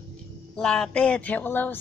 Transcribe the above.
ลาเต้เทเวล